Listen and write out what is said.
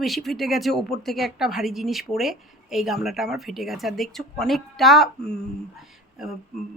বেশি ফেটে গেছে, ওপর থেকে একটা ভারী জিনিস পড়ে এই গামলাটা আমার ফেটে গেছে। আর দেখছো অনেকটা।